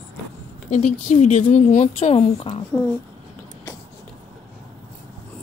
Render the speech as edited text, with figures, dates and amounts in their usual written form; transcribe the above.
এটা কি ভিডিও? তুমি ঘুমাচ্ছ?